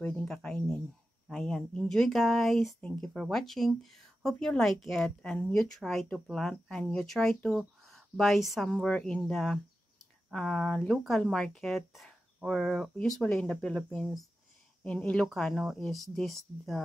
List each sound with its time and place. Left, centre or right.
0.0 s speech: centre
1.3 s speech: centre
8.6 s speech: centre
9.3 s speech: centre
13.2 s speech: centre